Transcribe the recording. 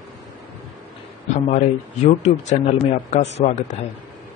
हमारे YouTube channel में आपका स्वागत है।